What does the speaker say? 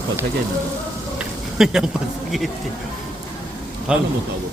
양파 3개 했는데. 양파 3개 했지. 하나 못 하고.